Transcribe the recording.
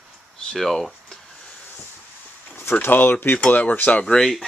So for taller people, that works out great.